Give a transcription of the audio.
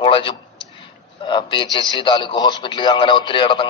കോളേജും PHSC taluk hospital, അങ്ങനെ ഒത്തിരി ഇടങ്ങൾ.